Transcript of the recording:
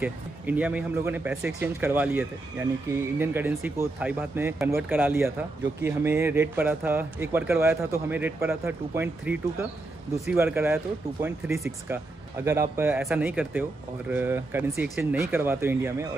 India में हम लोगों ने पैसे एक्सचेंज करवा लिए थे, यानी कि इंडियन करेंसी को थाई बात में कन्वर्ट करा लिया था, जो कि हमें रेट पड़ा था, एक बार करवाया था तो हमें रेट पड़ा था 2.32 का, दूसरी बार कराया तो 2.36 का। अगर आप ऐसा नहीं करते हो और करेंसी एक्सचेंज नहीं करवाते हो इंडिया में और